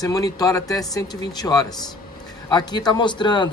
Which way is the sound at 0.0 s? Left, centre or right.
Centre.